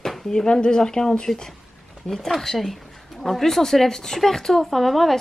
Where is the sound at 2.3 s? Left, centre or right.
Centre.